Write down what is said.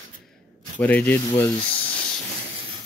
What I did was